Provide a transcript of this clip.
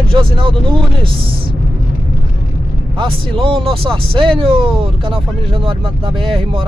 Josinaldo Nunes. Acilon, nosso Arsênio, do canal Família Januário da BR,